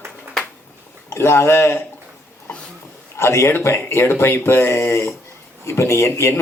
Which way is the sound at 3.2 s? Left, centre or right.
Left.